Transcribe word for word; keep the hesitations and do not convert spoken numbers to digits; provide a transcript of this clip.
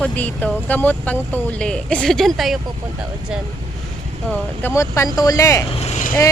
Dito, gamot pang tuli. So, dyan tayo pupunta o dyan. Oh, gamot pantuli.